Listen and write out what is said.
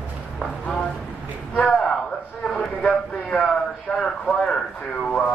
Yeah, let's see if we can get the Shire Choir to.